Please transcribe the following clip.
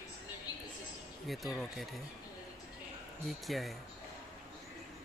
ये तो रॉकेट है। ये क्या है?